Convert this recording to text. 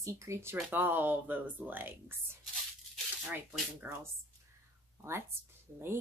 Sea creature with all those legs. All right, boys and girls, let's play.